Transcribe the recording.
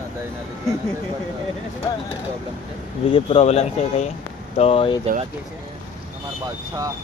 બીજી પ્રોબ્લેમ છે કંઈ, તો એ જવા કે છે. અમારા બાદશાહ.